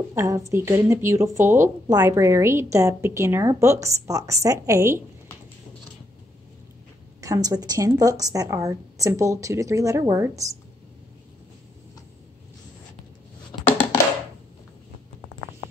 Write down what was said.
Of the Good and the Beautiful Library, the Beginner Books Box Set A. Comes with 10 books that are simple 2 to 3 letter words.